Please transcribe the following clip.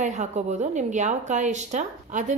ಹಾಕೋಬಹುದು. ನಿಮ್ಗೆ ಯಾವ ಕಾಯಿ ಇಷ್ಟ ಅದನ್ನ.